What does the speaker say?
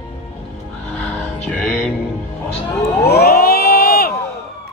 Jane Foster.